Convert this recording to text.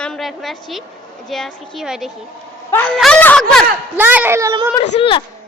আমরা এখন আসছি যে আজকে কি হয় দেখি। আল্লাহু আকবার, লা ইলাহা ইল্লাল্লাহ মুহাম্মাদুর রাসূলুল্লাহ।